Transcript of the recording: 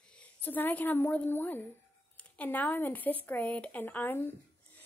So then I can have more than one. And now I'm in 5th grade and I'm